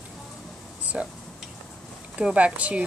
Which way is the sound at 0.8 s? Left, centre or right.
Right.